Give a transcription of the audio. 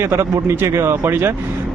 તરત બોટ નીચે પડી જાય.